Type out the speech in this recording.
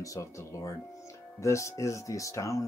Of the Lord. This is the astounding.